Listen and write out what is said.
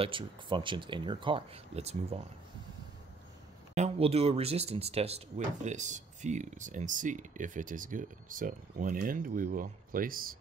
Electric functions in your car. Let's move on. Now we'll do a resistance test with this fuse and see if it is good. So one end we will place.